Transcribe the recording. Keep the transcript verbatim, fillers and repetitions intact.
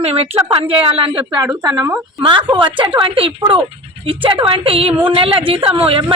మేము ఎట్లా పని చేయాలని చెప్పి అడుగుతున్నాము. మాకు వచ్చేటువంటి ఇప్పుడు ఇచ్చేటువంటి ఈ మూడు నెలల జీతము.